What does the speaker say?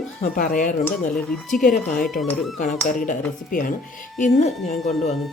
പറയാറുണ്ട്. നല്ല രുചികരമായിട്ടുള്ളൊരു കണവക്കറിയുടെ റെസിപ്പിയാണ് ഇന്ന് ഞാൻ കൊണ്ടുവന്നിട്ടുള്ളത്.